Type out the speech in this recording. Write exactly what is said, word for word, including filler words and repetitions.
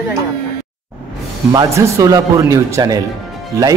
माझं Solapur news channel like.